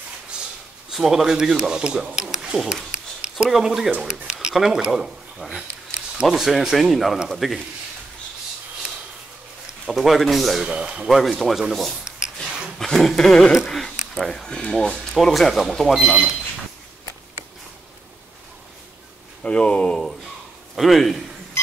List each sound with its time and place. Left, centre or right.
0.8 s speech: centre
9.8 s speech: centre
10.6 s speech: centre
12.7 s speech: centre
13.7 s a sound: centre
14.6 s speech: centre
15.9 s speech: centre
19.4 s speech: left
20.7 s speech: centre